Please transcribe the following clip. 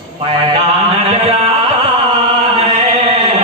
पैदा नजर आता है।